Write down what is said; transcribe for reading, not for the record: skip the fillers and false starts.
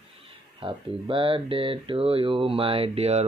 Happy birthday to you, my dear.